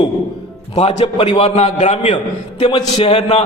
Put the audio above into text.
ભાજપ પરિવારના ગ્રામ્ય તેમજ શહેરના.